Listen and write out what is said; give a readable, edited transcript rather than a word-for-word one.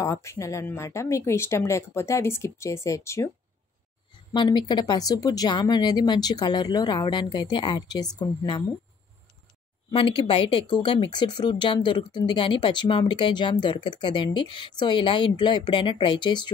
Optional అనమాట, మీకు ఇష్టం లేకపోతే అవి స్కిప్ చేసేయచ్చు. మనం ఇక్కడ పసుపు జామ్ అనేది మంచి కలర్లో రావడానికి అయితే యాడ్ చేసుకుంటున్నాము. మనకి బయట ఎక్కువగా mixed fruit jam దొరుకుతుంది కానీ పచ్చి మామిడికాయ జామ్ దొరకదు కదండి. సో ఇలా ఇంట్లో ఎప్పుడైనా ట్రై చేసి